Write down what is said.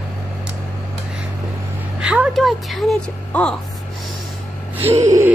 How do I turn it off?